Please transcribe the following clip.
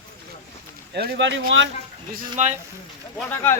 Everybody want, this is my টাকা।